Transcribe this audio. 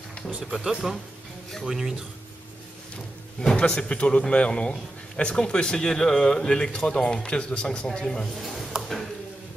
C'est pas top, hein, pour une huître. Donc là, c'est plutôt l'eau de mer, non? Est-ce qu'on peut essayer l'électrode en pièces de 5 centimes?